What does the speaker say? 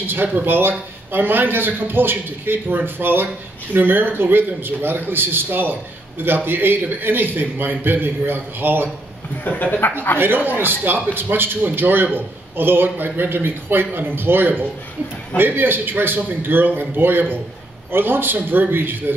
Hyperbolic, my mind has a compulsion to caper and frolic to numerical rhythms erratically systolic without the aid of anything mind-bending or alcoholic. I don't want to stop, it's much too enjoyable, although it might render me quite unemployable. Maybe I should try something girl and boyable, or launch some verbiage that